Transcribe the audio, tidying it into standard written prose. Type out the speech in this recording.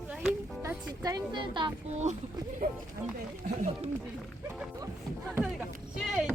나 진짜 힘들다고. 안 돼. 금지. 천천히 가.